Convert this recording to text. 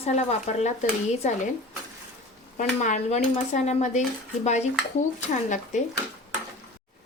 मसाला वापरला तरीही चालेल, पण मालवणी मसाल्यामध्ये ही भाजी खूप छान लागते.